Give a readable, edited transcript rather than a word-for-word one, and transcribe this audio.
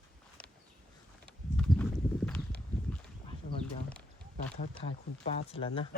ทุกคนเดี๋ยวเราทักทายคุณป้าเสร็จแล้วนะ